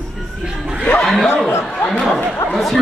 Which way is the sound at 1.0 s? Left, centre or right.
Centre.